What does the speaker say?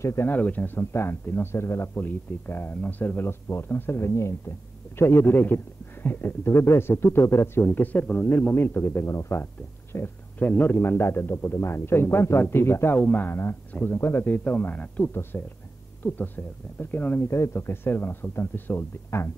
Concetti analoghi ce ne sono tanti, non serve la politica, non serve lo sport, non serve niente. Cioè io direi che dovrebbero essere tutte operazioni che servono nel momento che vengono fatte. Certo. Cioè non rimandate a dopodomani. Cioè in quanto attività umana, scusa, in quanto attività umana tutto serve, perché non è mica detto che servano soltanto i soldi, anzi.